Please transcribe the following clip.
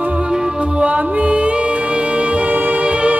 Junto a mí.